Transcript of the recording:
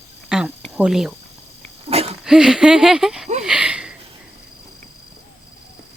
อ้าว โหเหลว